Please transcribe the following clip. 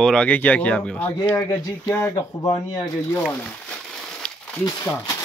और आगे क्या किया आपके पास? आगे आएगा जी, क्या आएगा, खुबानी आएगा ये वाला इसका।